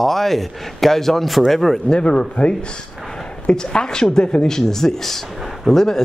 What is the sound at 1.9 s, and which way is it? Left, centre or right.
Speech, left.